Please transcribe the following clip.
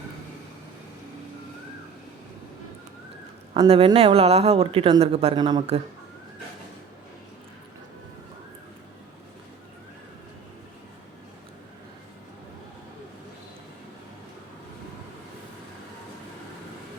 அந்த வெண்ணெய் எவ்வளோ அழகாக உருட்டிட்டு வந்திருக்கு பாருங்கள் நமக்கு.